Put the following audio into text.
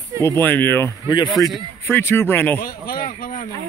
We'll blame you. We get free tube rental. Hold on, hold on.